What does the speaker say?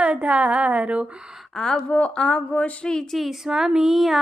પધારો. આવો આવો શ્રીજી સ્વામી.